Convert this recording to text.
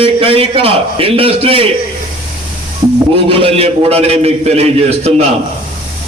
ఏకైక industry Google అని చెప్పి కూడా నేను మీకు తెలియజేస్తున్నా.